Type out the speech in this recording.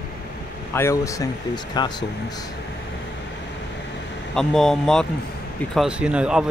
I always think these castles are more modern because, you know,